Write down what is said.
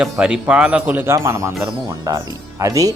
పరిపాలకులుగా మనమందరము ఉండాలి. అది.